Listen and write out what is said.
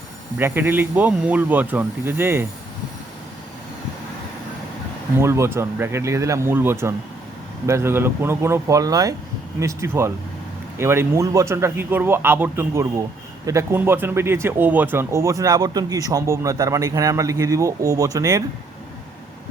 ব্র্যাকেটে লিখবো মূল বচন, ঠিক আছে? মূল বচন, ব্র্যাকেট লিখে দিলাম মূল বচন, ব্যাস হয়ে গেল। কোনো কোনো ফল নয় মিষ্টি ফল। এবার এই মূল বচনটা কী করব? আবর্তন করব। তো এটা কোন বচন বেরিয়েছে? ও বচন। ও বচনের আবর্তন কি সম্ভব নয়, তার মানে এখানে আমরা লিখে দিব ও বচনের।